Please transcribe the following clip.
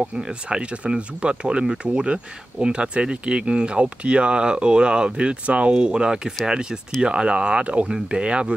Ist, halte ich das für eine super tolle Methode, um tatsächlich gegen Raubtier oder Wildsau oder gefährliches Tier aller Art, auch einen Bär wird